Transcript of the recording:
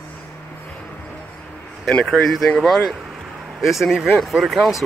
And the crazy thing about it, it's an event for the council.